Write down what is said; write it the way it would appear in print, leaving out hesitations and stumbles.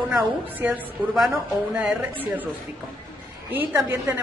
Una U si es urbano o una R si es rústico. Y también tenemos